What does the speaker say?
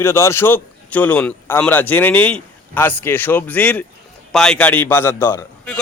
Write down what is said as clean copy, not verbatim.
প্রিয় দর্শক, চলুন আমরা জেনে নিই আজকে সবজির পাইকারি বাজার দর।